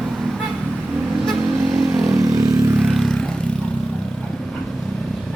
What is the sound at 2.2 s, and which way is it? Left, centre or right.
Vehicle, right.